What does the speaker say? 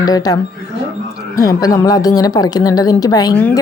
കേട്ടോ. അപ്പം നമ്മളതിങ്ങനെ പറിക്കുന്നുണ്ട്. അതെനിക്ക് ഭയങ്കര.